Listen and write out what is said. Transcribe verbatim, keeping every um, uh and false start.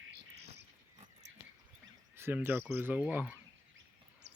Всім дякую за увагу.